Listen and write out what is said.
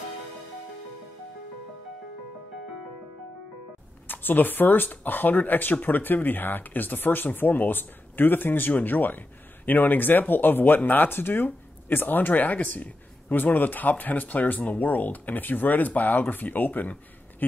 So the first 100x your productivity hack is the first and foremost, do the things you enjoy. You know, an example of what not to do is Andre Agassi, who was one of the top tennis players in the world. And if you've read his biography, Open, he